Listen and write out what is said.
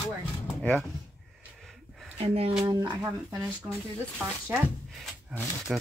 Yeah. And then I haven't finished going through this box yet. All right, let's go.